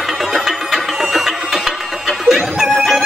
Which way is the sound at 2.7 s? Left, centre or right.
Centre.